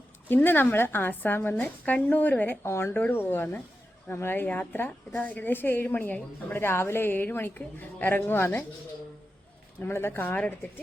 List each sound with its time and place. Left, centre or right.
0.3 s speech: left
2.6 s speech: left
9.8 s speech: left